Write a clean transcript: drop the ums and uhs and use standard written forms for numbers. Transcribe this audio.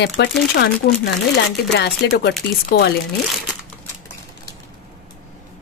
ఎప్పటి నుంచో అనుకుంటున్నాను ఇలాంటి బ్రాస్లెట్ ఒకటి తీసుకోవాలి అని.